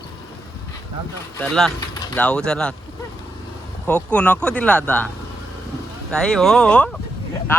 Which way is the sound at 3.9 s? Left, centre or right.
Centre.